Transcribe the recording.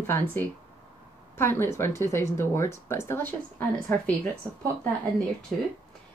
Fancy. Apparently it's won 2,000 awards, but it's delicious and it's her favourite, so I've popped that in there too.